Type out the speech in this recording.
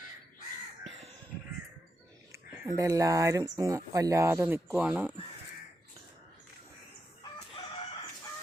അതുകൊണ്ട് എല്ലാവരും അങ്ങ് വല്ലാതെ നിൽക്കുവാണ്.